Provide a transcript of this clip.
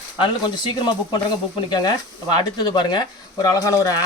அதனால கொஞ்சம் சீக்கிரமாக புக் பண்ணுறவங்க புக் பண்ணிக்கோங்க. அப்போ அடுத்தது பாருங்கள், ஒரு அழகான ஒரு.